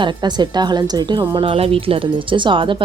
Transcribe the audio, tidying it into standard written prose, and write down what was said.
கரெக்டாக செட் ஆகலைன்னு சொல்லிட்டு ரொம்ப நாளாக வீட்டில் இருந்துச்சு. ஸோ அதை